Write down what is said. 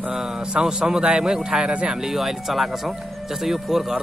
समुदायमै उठाएर चाहिँ हामीले यो अहिले चलाएका छौँ। जस्तो यो फोहोर घर।